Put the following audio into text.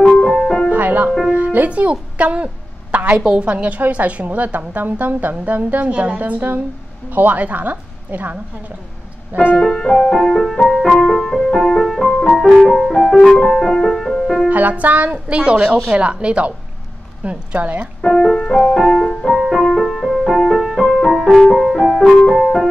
係啦，你只要跟大部分嘅趨勢，全部都係揼揼揼揼揼揼揼揼揼。好啊，你彈啦，你彈啦，兩次。係啦，爭呢度你 OK 啦，呢度，嗯，再嚟啊。